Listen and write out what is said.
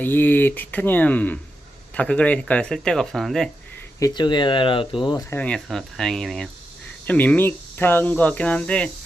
이 티타늄 dark gray 색깔 쓸 데가 없었는데 이쪽에라도 사용해서 다행이네요. 좀 밋밋한 것 같긴 한데.